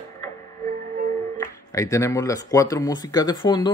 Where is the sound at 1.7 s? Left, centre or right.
Centre.